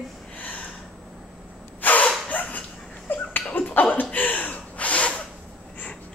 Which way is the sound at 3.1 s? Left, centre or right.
Left.